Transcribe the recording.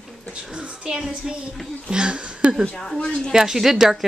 Tan as me. Yeah, she did darken.